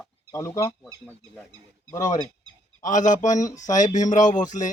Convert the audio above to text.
तालुका? वसमत, जिल्हा हिंगोली. बरोबर आहे. आज आपण साहेब भीमराव भोसले.